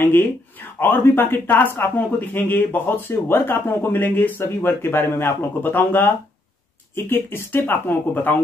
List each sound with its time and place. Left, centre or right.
0.0 s speech: left